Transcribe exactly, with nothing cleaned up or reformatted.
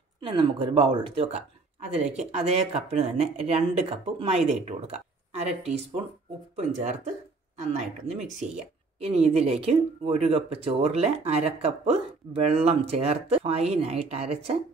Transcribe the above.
ഇനി നമുക്കൊരു ബൗളെടുത്ത് വെക്കാം. അതിലേക്ക് അതേ കപ്പിന് തന്നെ രണ്ട് കപ്പ് മൈദ ഇട്ട് കൊടുക്കാം. അര ടീസ്പൂൺ ഉപ്പും ചേർത്ത് നന്നായിട്ടൊന്ന് മിക്സ് ചെയ്യാം. ഇനി ഇതിലേക്ക് ഒരു കപ്പ് ചോറിൽ അര കപ്പ് വെള്ളം ചേർത്ത് ഫൈനായിട്ട് അരച്ച